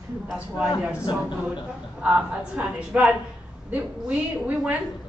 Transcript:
That's why they are so good at Spanish. But we went.